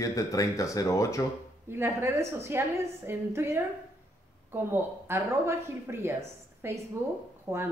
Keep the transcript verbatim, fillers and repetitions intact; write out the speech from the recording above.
Siete treinta cero ocho. Y las redes sociales en Twitter como arroba Gilfrías, Facebook Juan.